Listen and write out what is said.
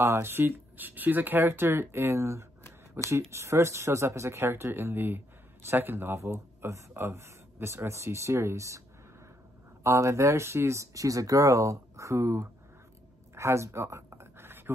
She's a character in, well, she first shows up as a character in the second novel of this Earthsea series. And there she's a girl who has